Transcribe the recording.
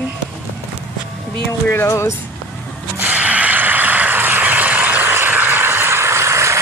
Being weirdos.